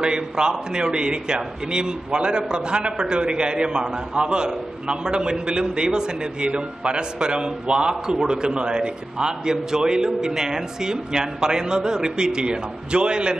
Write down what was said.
പ്രാർത്ഥനയോടെ ഇരിക്കാം. ഇനിയും വളരെ പ്രധാനപ്പെട്ട ഒരു കാര്യമാണ്, അവർ നമ്മുടെ മുൻപിലും ദൈവസന്നിധിയിലും പരസ്പരം വാക്ക് കൊടുക്കുന്നതായിരിക്കും. ആദ്യം ജോയലും പിന്നെ ആൻസിയും ഞാൻ പറയുന്നത് റിപ്പീറ്റ് ചെയ്യണം. ജോയൽ.